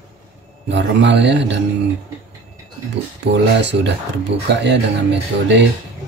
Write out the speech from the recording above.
Normal ya, dan bola sudah terbuka ya dengan metode.